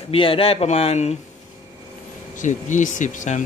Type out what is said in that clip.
เบียร์ได้ประมาณ 10 20 3